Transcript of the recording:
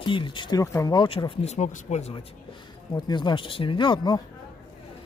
Или четырех там ваучеров не смог использовать. Вот не знаю, что с ними делать, но.